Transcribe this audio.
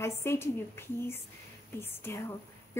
I say to you, peace, be still.